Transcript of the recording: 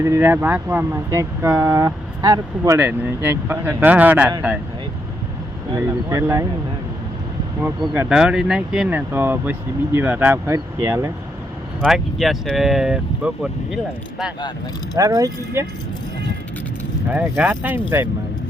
રાપ હાંકવામાં ક્યાંક સારખું પડે ને ક્યાંક પાછા ઢહડા થાય. એટલે પેલા મોર પગા ઢહડી નાખીએ ને તો પછી બીજી વાર રાપ હરખી હાલે. વાગી ગયા છે બપોરની કેટલા? 12 વાગી ગયા. હા, ઘા ટાઈમ થાય મારે.